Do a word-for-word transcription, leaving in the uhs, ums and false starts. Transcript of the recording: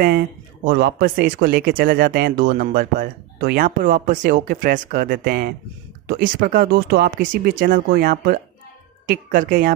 हैं और वापस से इसको लेके चले जाते हैं दो नंबर पर। तो यहाँ पर वापस से ओके प्रेस कर देते हैं। तो इस प्रकार दोस्तों आप किसी भी चैनल को यहाँ पर टिक करके यहाँ।